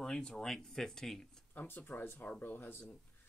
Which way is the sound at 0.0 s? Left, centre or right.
Centre.